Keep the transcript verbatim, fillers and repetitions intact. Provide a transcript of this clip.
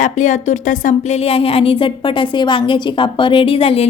आपली आतुरता संपलेली आहे आणि झटपट असे वांग्याची कापं रेडी झालेली.